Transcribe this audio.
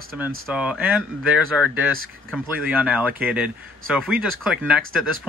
System install, and there's our disk completely unallocated. So if we just click next at this point,